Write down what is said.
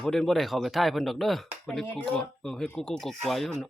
พ่อเด่นบ่ได้เข้าไปถ่ายเพิ่นดอกเด้อ เพิ่นเฮ็ดกุ๊กๆ เฮ็ดกุ๊กๆ กว่าๆ อยู่หั่นเนาะ